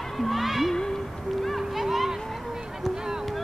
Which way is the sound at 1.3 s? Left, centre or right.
Centre.